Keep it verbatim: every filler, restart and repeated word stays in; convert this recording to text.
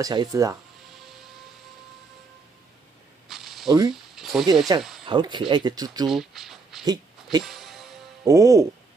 小一只啊！哎，从天而降，好可爱的猪猪，嘿嘿，哦。